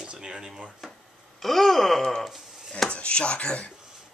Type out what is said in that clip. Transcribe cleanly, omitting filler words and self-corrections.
In here anymore. It's a shocker.